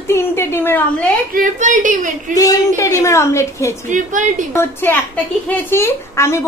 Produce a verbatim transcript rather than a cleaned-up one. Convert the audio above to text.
তিনটে ডিমের omelette, triple ডিমের, তিনটে ডিমের অমলেট খেয়েছি, ট্রিপল ডিম। হচ্ছে একটা কি খেয়েছি আমি।